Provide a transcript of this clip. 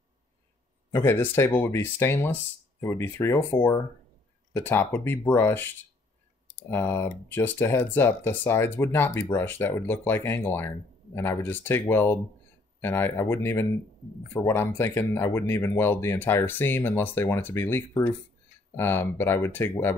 Okay, this table would be stainless. It would be 304. The top would be brushed. Just a heads up, the sides would not be brushed. That would look like angle iron. And I would just TIG weld, and I wouldn't even, for what I'm thinking, I wouldn't even weld the entire seam unless they want it to be leak proof. But I would